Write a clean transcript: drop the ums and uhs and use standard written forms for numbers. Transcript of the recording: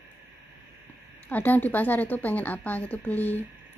Kadang di pasar itu pengen apa gitu beli.